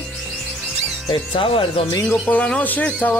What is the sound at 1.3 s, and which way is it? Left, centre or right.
Speech, left.